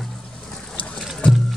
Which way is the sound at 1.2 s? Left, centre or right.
Left.